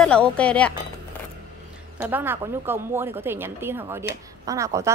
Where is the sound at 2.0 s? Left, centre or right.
Centre.